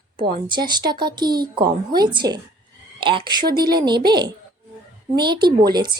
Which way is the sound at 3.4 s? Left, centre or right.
Right.